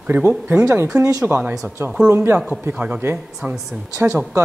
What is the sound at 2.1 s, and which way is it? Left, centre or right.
Speech, right.